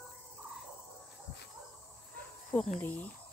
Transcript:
凤梨。